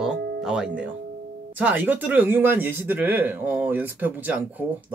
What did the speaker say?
나와 있네요. 자, 이것들을 응용한 예시들을 연습해보지 않고.